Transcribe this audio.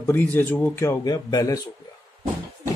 Bridge है जो वो क्या हो गया, बैलेंस हो गया।